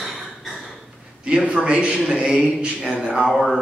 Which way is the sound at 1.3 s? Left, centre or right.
Centre.